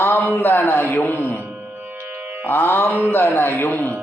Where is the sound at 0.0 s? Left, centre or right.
Left.